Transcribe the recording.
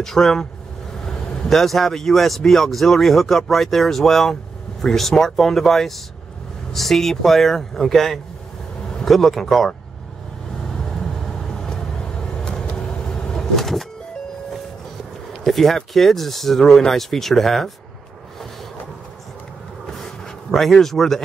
Trim. Does have a USB auxiliary hookup right there as well for your smartphone device, CD player, okay? Good looking car. If you have kids, this is a really nice feature to have. Right here is where the